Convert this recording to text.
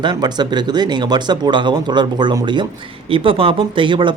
தான் வாட்ஸ்அப் இருக்குது. நீங்கள் வாட்ஸ்அப் ஊடாகவும் தொடர்பு கொள்ள முடியும். இப்போ பார்ப்போம் தெஹிவள.